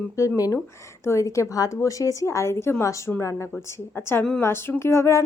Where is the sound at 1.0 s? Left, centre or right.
Left.